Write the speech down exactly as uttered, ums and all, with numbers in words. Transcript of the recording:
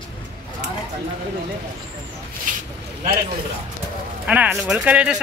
ಅಣ್ಣ, ಅಲ್ಲಿ ಒಲ್ಕಲೆ.